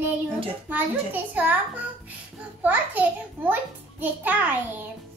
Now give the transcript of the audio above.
Încet, Mă ajută să am foarte mult de taie.